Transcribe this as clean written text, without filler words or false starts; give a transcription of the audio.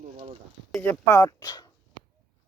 এই যে পাট।